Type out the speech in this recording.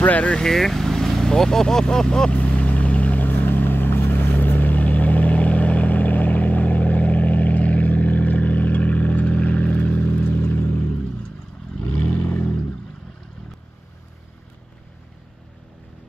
Spreader here. Oh.